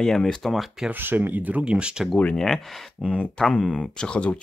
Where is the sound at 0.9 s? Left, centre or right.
Right.